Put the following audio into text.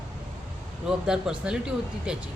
रुबाबदार पर्सनॅलिटी होती त्याची.